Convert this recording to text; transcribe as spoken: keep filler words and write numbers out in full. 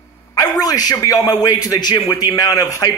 I really should be on my way to the gym with the amount of hyper.